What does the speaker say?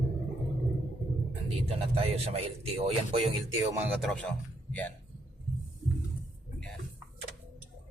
Nandito na tayo sa may LTO. Yan po yung LTO, mga katrops. Oh. Yan. Yan.